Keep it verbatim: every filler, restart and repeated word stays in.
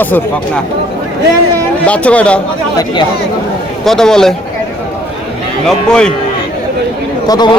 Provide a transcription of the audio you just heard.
দাঁত কয়টা? কত বলে? নব্বই। কত বলে?